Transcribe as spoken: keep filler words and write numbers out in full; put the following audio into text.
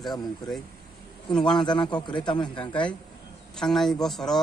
Jaga mung kwrwi kunu wanajana kok kwrwi tamo hingkha thangnai bosoro.